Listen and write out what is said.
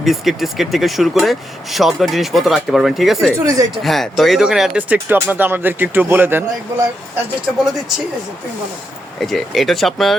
Biscuit টিস্কিট থেকে শুরু করে সব ধরনের জিনিসপত্র রাখতে পারবেন, ঠিক আছে? Storage item। হ্যাঁ, তো এই দোকানের অ্যাড্রেসটা একটু আমাদেরকে একটু বলে দেন। অ্যাড্রেসটা বলে দিচ্ছি, এই যে তুমি বলো। এই যে এটা হচ্ছে আপনার।